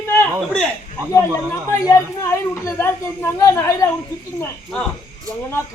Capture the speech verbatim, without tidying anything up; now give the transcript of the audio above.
எப்படி? ஐயா, எங்க அம்மா ஏற்கனவே ஐயர் வீட்டுல வேலை செய்தாங்க. நான் ஐயரா வீட்டு சுத்திருந்தேன். எங்கன்னா.